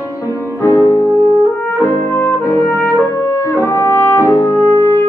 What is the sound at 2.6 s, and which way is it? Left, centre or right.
Music, left.